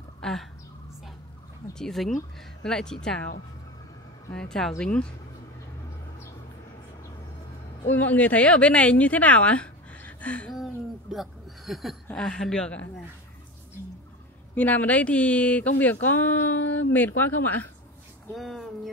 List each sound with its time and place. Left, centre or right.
0.2 s speech: centre
1.7 s speech: centre
4.3 s speech: centre
7.9 s a woman's voice: left
10.5 s speech: centre
14.5 s a woman's voice: left
18.3 s a sound: centre